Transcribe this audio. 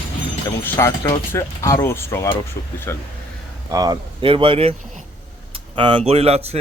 এবং শার্কটা হচ্ছে আরও স্ট্রং, আরও শক্তিশালী। আর এর বাইরে গরিলা আছে।